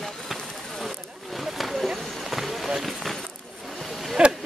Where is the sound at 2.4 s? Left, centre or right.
Centre.